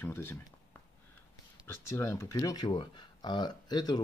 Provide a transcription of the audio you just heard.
Вот этими. Растираем поперек его, а этой